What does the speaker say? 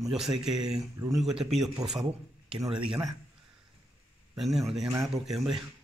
Yo sé que lo único que te pido es, por favor, que no le diga nada. ¿Entiendes? No le diga nada porque, hombre,